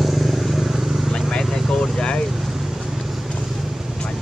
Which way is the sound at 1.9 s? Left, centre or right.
Left.